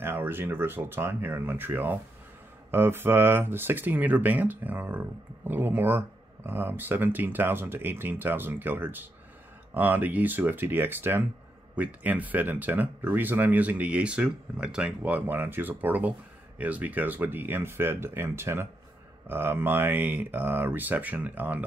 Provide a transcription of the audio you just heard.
Hours Universal Time here in Montreal of the 16-meter band, or a little more, 17,000 to 18,000 kilohertz on the Yaesu FTDX10 with end-fed antenna. The reason I'm using the Yaesu, you might think, well, why not use a portable, is because with the end-fed antenna, my reception on